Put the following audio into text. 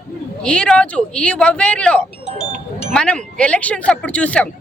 ఈరోజు ఈ వవ్వేరులో మనం ఎలక్షన్స్ అప్పుడు చూసాం.